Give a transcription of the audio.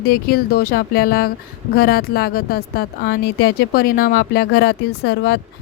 देखील दोष आपल्याला घरात लागत असतात आणि त्याचे परिणाम आपल्या घरातील सर्वात.